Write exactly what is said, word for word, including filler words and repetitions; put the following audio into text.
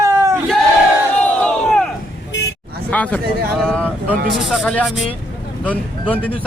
हा सर. दोन तीन दिवसाखाली आम्ही दोन दोन तीन दिवसा.